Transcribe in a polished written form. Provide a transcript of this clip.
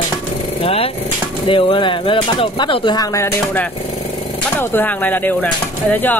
Đấy, đều này, bây giờ bắt đầu từ hàng này là đều này. Bắt đầu từ hàng này là đều này, thấy chưa?